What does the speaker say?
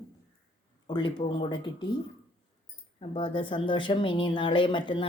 ഉള്ളിപ്പൂവും കൂടെ കിട്ടി. അപ്പോൾ അത് സന്തോഷം. ഇനി നാളെ മറ്റന്നാൾ.